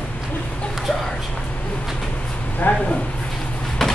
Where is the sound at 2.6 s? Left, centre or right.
Left.